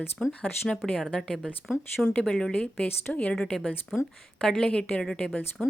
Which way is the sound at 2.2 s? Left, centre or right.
Left.